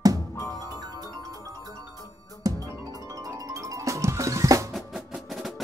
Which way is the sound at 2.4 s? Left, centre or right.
Right.